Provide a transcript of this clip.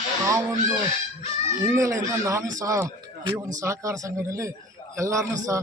ಆ ಒಂದು ಹಿನ್ನೆಲೆಯಿಂದ ನಾನು ಸಹ ಈ ಒಂದು ಸಹಕಾರ ಸಂಘದಲ್ಲಿ ಎಲ್ಲರನ್ನೂ ಸಹ.